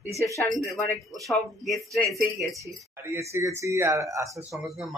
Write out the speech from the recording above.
Reception মানে সব গেস্টরা এসেই গেছে। বাড়ি এসে গেছি, আর আসার সঙ্গে সঙ্গে।